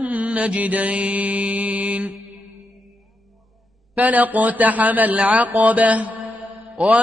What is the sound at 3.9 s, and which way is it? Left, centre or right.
A man's voice, right.